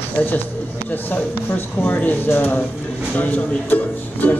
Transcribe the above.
That's just first chord is Starts on the chords.